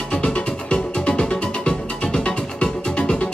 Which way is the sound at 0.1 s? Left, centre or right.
Left.